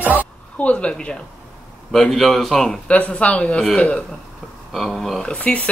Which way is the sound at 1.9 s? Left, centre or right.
Centre.